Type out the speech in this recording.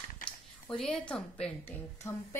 और ये है thumb painting. Thumb.